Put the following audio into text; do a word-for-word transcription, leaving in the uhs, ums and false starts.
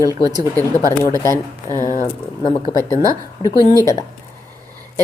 കൊച്ചു കുട്ടികൾക്ക് പറഞ്ഞു കൊടുക്കാൻ നമുക്ക് പറ്റുന്ന ഒരു കുഞ്ഞു കഥ.